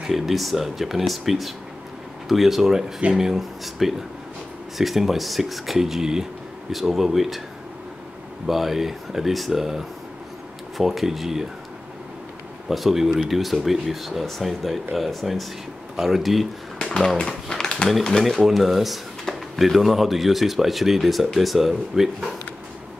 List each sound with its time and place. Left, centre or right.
0.1 s speech: centre
8.5 s speech: centre
12.6 s speech: centre
16.7 s a sound: centre
18.2 s speech: centre